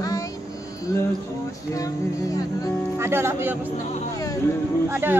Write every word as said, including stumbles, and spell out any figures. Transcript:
Ada lagu yang aku senang. Ada.